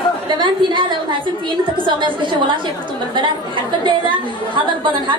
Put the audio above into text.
Dhammaantiin aad aa umahadsantihiin inta kasoo qayb gashay walaashay Fartuun Balbalaarka xalfadeeda. Hadal badan.